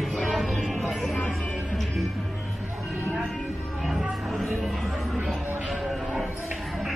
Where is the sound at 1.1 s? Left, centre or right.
Left.